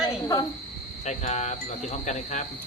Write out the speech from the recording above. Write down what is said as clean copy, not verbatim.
ใช่ครับ เรากินพร้อมกันนะครับ